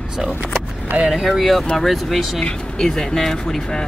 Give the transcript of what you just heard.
So I got to hurry up. My reservation is at 9:45.